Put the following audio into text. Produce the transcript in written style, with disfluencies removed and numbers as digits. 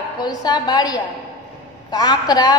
કોલસા બાળિયા, કાંકરા.